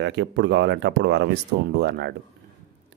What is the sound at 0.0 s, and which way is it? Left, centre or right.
Speech, right.